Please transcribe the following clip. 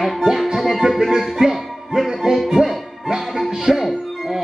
Watch how I'm flipping this flow. Lyrical pro, live at the show.